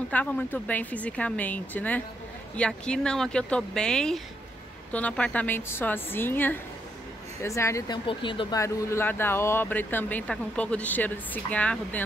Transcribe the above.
Tava muito bem fisicamente, né? E aqui não, aqui eu tô bem, tô no apartamento sozinha. Apesar de ter um pouquinho do barulho lá da obra e também tá com um pouco de cheiro de cigarro dentro.